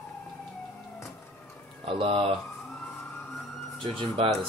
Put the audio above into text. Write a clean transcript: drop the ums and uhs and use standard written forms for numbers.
Although, judging by the